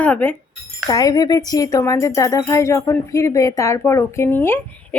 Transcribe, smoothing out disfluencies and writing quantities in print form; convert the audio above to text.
হবে। তাই ভেবেছি তোমাদের দাদাভাই যখন ফিরবে তারপর ওকে নিয়ে।